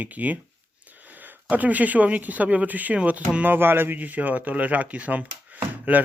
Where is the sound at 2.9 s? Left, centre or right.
Right.